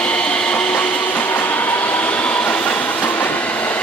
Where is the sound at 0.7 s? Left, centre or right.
Left.